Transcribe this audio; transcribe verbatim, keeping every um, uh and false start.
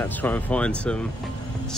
Let's try and find some.